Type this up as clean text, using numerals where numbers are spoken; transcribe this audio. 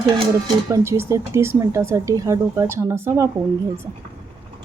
फ्लेमवरती 25 ते 30 मिनिटासाठी हा ढोकळा छान असा वाफवून घ्यायचा.